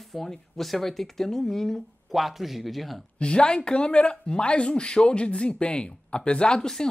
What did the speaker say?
iPhone, você vai ter que ter no mínimo 4 GB de RAM. Já em câmera, mais um show de desempenho. Apesar do sensor